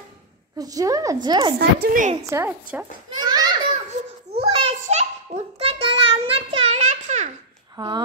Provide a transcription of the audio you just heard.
अच्छा अच्छा। सच में? अच्छा अच्छा। वो ऐसे उसका डरावना चेहरा था। हाँ।